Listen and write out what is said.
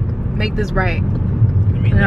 Make this right. I mean,